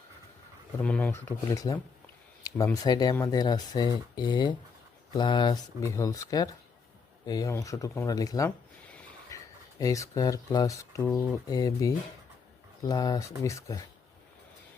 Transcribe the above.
প্রমাণ অংশটুকু লিখলাম। বাম সাইডে আমাদের আছে a plus b whole square, এই অংশটুকু আমরা লিখলাম। A square plus two a b plus b square.